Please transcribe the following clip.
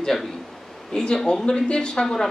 যাবি। এই যে অমৃতের সাগর।